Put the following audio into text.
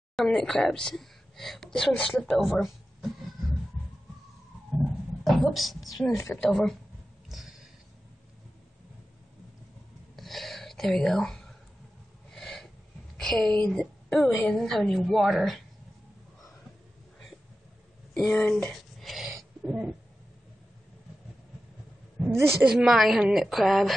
Hermit crabs. This one slipped over. Whoops, this one slipped over. There we go. Okay, ooh, he doesn't have any water. And this is my hermit crab.